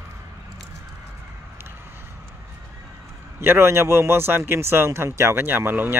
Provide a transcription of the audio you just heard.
Dạ rồi, nhà vườn Bonsai Kim Sơn thân chào cả nhà mình luôn nha.